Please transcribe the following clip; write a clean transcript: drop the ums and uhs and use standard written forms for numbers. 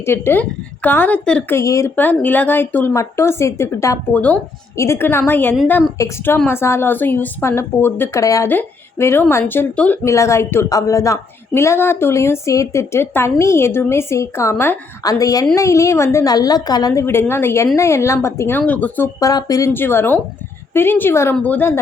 சேர்த்துட்டு காரத்திற்கு ஏற்ப மிளகாய் தூள் மட்டும் சேர்த்துக்கிட்டால் போதும். இதுக்கு நம்ம எந்த எக்ஸ்ட்ரா மசாலாஸும் யூஸ் பண்ண போகிறது கிடையாது. வெறும் மஞ்சள் தூள், மிளகாய் தூள், அவ்வளோதான். மிளகாய் தூளையும் சேர்த்துட்டு தண்ணி எதுவுமே சேர்க்காம அந்த எண்ணெயிலேயே வந்து நல்லா கலந்து விடுங்க. அந்த எண்ணெய் எல்லாம் பார்த்திங்கன்னா உங்களுக்கு சூப்பராக பிரிஞ்சு வரும். பிரிஞ்சு வரும்போது அந்த